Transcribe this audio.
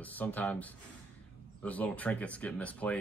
Sometimes those little trinkets get misplaced.